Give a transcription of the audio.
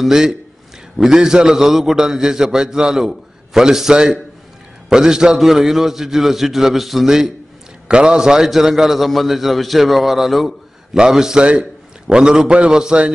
విదేశాల్లో చదువుకోవడానికి చేసే ప్రయత్నాలు ఫలిస్తాయి. ప్రతిష్టాత్మక యూనివర్సిటీలో సీటు లభిస్తుంది. కళా సాహిత్య రంగాలకు సంబంధించిన విషయ వ్యవహారాలు లాభిస్తాయి. 100 రూపాయలు వస్తాయని.